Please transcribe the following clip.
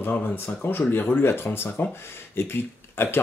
20-25 ans, je l'ai relu à 35 ans, et puis à